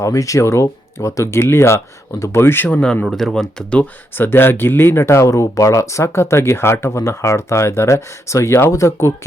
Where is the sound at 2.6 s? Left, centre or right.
Centre.